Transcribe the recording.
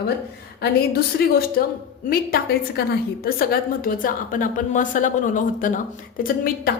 आणि दुसरी गोष्ट, मीठ टाकायचं का नाही, तर सगळ्यात महत्त्वाचं, आपण मसाला बनवला होता ना, त्याच्यात मीठ टाक.